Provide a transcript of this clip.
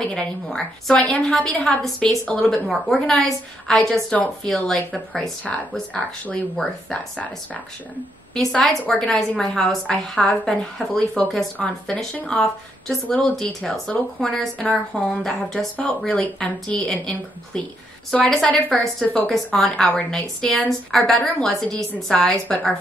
It anymore. So I am happy to have the space a little bit more organized. I just don't feel like the price tag was actually worth that satisfaction. Besides organizing my house, I have been heavily focused on finishing off just little details, little corners in our home that have just felt really empty and incomplete. So I decided first to focus on our nightstands. Our bedroom was a decent size, but our